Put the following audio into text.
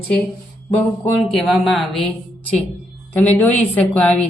છે, બહુકોણ કહેવામાં આવે છે. તમે દોરી શકો આવી.